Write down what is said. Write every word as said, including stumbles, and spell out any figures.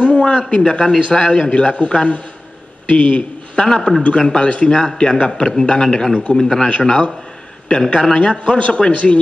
Semua tindakan Israel yang dilakukan di tanah pendudukan Palestina dianggap bertentangan dengan hukum internasional dan karenanya konsekuensinya.